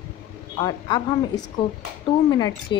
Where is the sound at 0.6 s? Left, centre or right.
Centre.